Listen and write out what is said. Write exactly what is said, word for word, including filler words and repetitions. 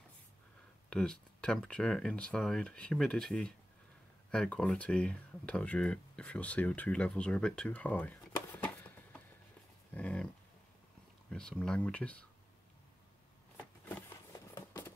Does temperature inside, humidity, air quality, and tells you if your C O two levels are a bit too high. Um, here's some languages.